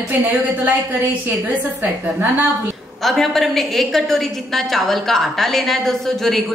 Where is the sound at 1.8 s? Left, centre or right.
Right.